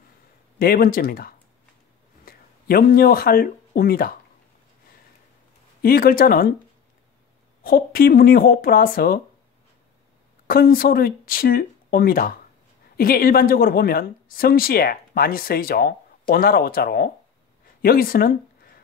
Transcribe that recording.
네 번째입니다. 염려할 우입니다. 이 글자는 호피무니호 플러스 큰 소리 칠 옵니다. 이게 일반적으로 보면 성시에 많이 쓰이죠. 오나라 오자로. 여기서는